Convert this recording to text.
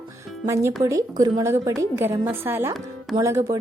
മഞ്ഞൾപ്പൊടി, കുരുമുളക് പൊടി, ഗരം മസാല, മുളക് പൊടി.